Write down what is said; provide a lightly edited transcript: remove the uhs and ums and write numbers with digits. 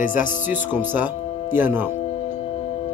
Les astuces comme ça, il y en a.